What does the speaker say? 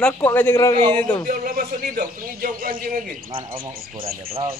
Nakok kancing rami itu. Dia lah masuk ni dong, pengijau anjing lagi. Mana omong ukuran dia kalau.